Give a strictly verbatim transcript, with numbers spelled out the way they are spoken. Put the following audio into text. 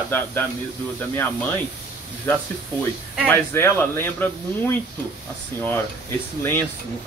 Da, da, do- da minha mãe já se foi. É. Mas ela lembra muito a senhora, esse lenço no